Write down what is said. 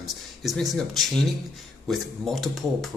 Is mixing up chaining with multiple.